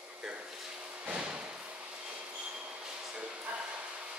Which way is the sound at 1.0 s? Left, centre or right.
Right.